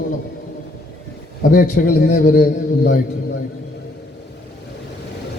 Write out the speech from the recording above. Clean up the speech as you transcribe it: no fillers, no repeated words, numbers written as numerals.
അപേക്ഷകൾ ഇന്നേ വരെ ഉണ്ടായിട്ടുണ്ട്.